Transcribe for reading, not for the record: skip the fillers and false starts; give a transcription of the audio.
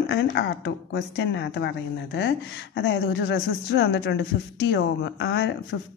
And R2. ക്വസ്റ്റ്യനകത്ത് പറയുന്നത്, അതായത് ഒരു റെസിസ്റ്റർ തന്നിട്ടുണ്ട് 50 ഓം. ആ